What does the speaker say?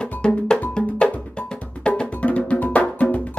(no speech)